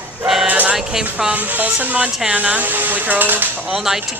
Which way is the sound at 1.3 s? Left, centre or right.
Right.